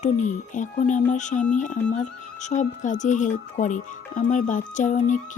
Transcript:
নেই। এখন আমার স্বামী আমার সব কাজে হেল্প করে, আমার বাচ্চার অনেক।